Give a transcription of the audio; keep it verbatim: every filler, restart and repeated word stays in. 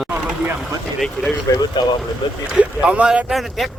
Technology આમ બધી રાખી, રવિભાઈ બતાવો આપણે બધી. અમારે અટાણે.